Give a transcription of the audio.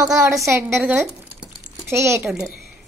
നോക്കാം, നമ്മുടെ സെന്ററുകൾ ശരിയായിട്ടുണ്ട്.